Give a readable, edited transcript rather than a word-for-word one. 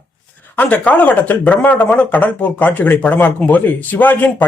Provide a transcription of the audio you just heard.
அந்த காலகட்டத்தில் பிரம்மாண்டமான கடல் போர் காட்சிகளை படமாக்கும் போது சிவாஜியின்